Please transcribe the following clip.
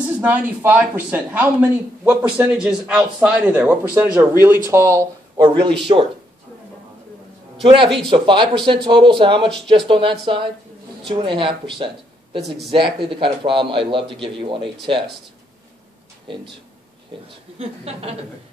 This is 95%. What percentage is outside of there? What percentage are really tall or really short? 2.5 each. So 5% total. So how much just on that side? 2.5%. That's exactly the kind of problem I love to give you on a test. Hint, hint.